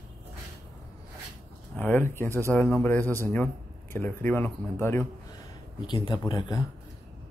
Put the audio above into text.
A ver, ¿quién se sabe el nombre de ese señor? Que lo escriba en los comentarios. ¿Y quién está por acá?